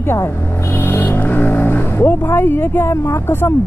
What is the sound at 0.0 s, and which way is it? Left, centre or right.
Speech, left.